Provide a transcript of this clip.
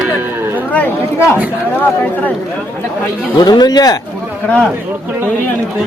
വിടുന്നില്ലേ?